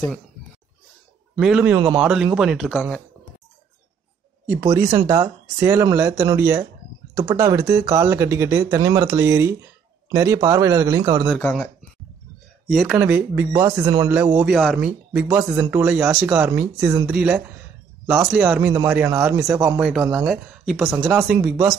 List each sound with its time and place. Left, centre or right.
1.4 s speech: centre
4.5 s speech: centre
11.2 s speech: centre
12.7 s speech: centre